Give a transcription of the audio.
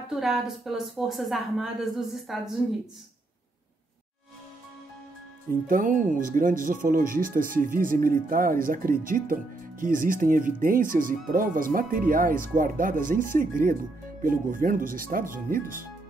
Capturados pelas Forças Armadas dos Estados Unidos. Então, os grandes ufologistas civis e militares acreditam que existem evidências e provas materiais guardadas em segredo pelo governo dos Estados Unidos?